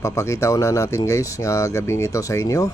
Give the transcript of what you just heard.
Papakita na natin guys gabing ito sa inyo.